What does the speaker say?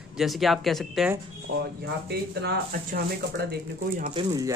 जैसे कि आप कह सकते हैं। और यहाँ पे इतना अच्छा हमें कपड़ा देखने को यहाँ पे मिल जाए।